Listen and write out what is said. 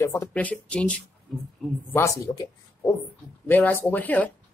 Therefore the pressure change vastly. Okay, whereas over here